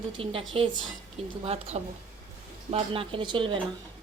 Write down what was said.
দু তিনটা খেয়েছি, কিন্তু ভাত খাবো, ভাত না খেলে চলবে না।